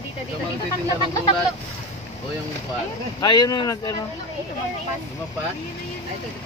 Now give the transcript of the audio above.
Dito, dito, dito. Tatlo, tatlo, tatlo. O yung kwan. Ayun na nag ano. Lumagpas.